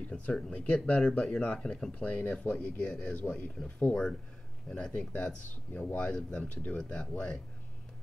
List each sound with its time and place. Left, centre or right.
0.1 s speech: centre